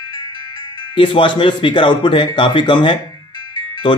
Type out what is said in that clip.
इस वॉच में जो स्पीकर आउटपुट है काफी कम है, तो